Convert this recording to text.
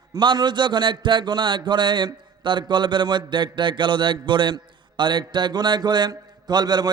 মানুষ যখন একটা গুনাহ করে তার কলবের মধ্যে একটা কালো দাগ পড়ে, আর একটা গুনাহ করে কলবের মধ্যে।